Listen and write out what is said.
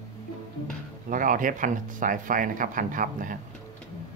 แล้วก็เอาเทปพันสายไฟนะครับ พันทับนะฮะ